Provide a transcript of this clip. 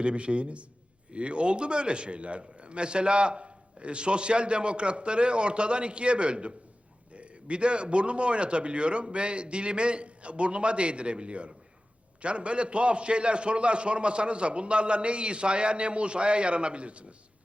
Bir şeyiniz? Oldu böyle şeyler. Mesela sosyal demokratları ortadan ikiye böldüm. Bir de burnumu oynatabiliyorum ve dilimi burnuma değdirebiliyorum. Canım böyle tuhaf şeyler, sorular sormasanız da bunlarla ne İsa'ya ne Musa'ya yaranabilirsiniz.